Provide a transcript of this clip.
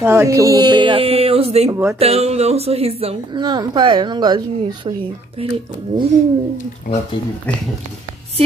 Fala que eu vou brigar com Os dentão, dá um sorrisão. Não, para, eu não gosto de sorrir. Peraí. Uma. Se